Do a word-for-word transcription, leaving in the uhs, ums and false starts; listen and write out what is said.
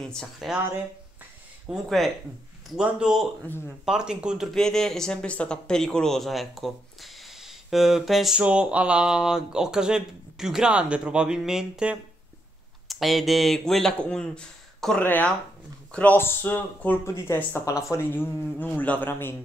Inizia a creare. Comunque, quando mm, parte in contropiede è sempre stata pericolosa, ecco. Eh, penso alla occasione più grande probabilmente, ed è quella con Correa, cross, colpo di testa, palla fuori di un nulla veramente.